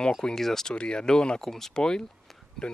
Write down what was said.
Kuingiza story ya do na kumspoil. Ndio.